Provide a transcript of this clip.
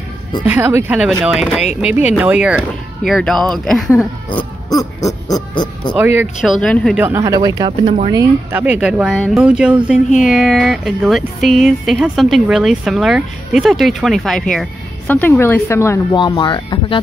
That'll be kind of annoying, right? Maybe annoy your dog. Or your children who don't know how to wake up in the morning. That'll be a good one. Mojo's in here. Glitzies. They have something really similar. These are $3.25 here. Something really similar in Walmart. I forgot.